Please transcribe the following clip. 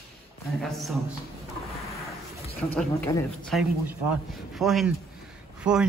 Mein erstes Haus. Ich kann es euch mal gerne zeigen, wo ich war. Vorhin.